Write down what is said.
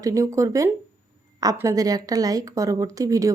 Continue করবেন। আপনাদের একটা লাইক পরবর্তী ভিডিও।